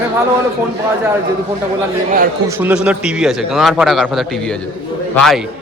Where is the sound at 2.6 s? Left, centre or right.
Centre.